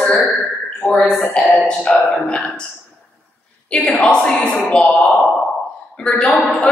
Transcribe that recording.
Towards the edge of your mat. You can also use a wall. Remember, don't